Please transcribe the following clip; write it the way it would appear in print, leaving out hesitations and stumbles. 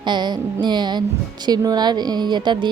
শিলনোড়ার ইয়েটা দিয়ে।